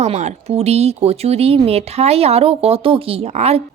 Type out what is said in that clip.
আমার, পুরি, কচুরি, মেঠাই, আরও কত কী। আর।